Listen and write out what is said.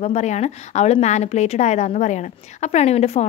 ഇവൻ പറയാണ് അവൾ മാനിപ്പുലേറ്റഡ് ആയതാണെന്ന് പറയാണ്. അപ്പോഴാണ് ഇവന്റെ ഫോൺ.